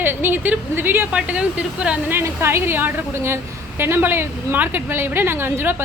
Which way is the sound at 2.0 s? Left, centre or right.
Right.